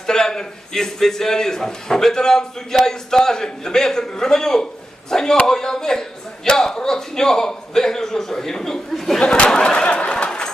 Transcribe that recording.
Тренер і спеціаліст, ветеран суддя і стажем Дмитро Романюк. За нього я проти нього вигляжу, що гімнюк.